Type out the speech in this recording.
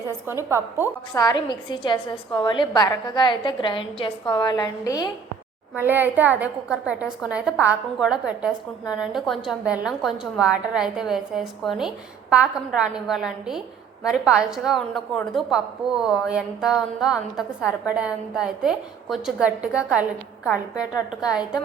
వేసేసుకొని పప్పు ఒకసారి మిక్సీ చేసేసుకోవాలి. బరకగా అయితే గ్రైండ్ చేసుకోవాలండి. మళ్ళీ అయితే అదే కుక్కర్ పెట్టేసుకొని అయితే పాకం కూడా పెట్టేసుకుంటున్నానండి. కొంచెం బెల్లం, కొంచెం వాటర్ అయితే వేసేసుకొని పాకం రానివ్వాలండి. మరి పలచగా ఉండకూడదు. పప్పు ఎంత ఉందో అంతకు సరిపడేంత అయితే కొంచెం గట్టిగా కలిపేటట్టుగా అయితే.